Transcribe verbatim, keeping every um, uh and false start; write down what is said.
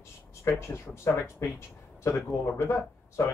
Stretches from Sellicks Beach to the Gawler River. So.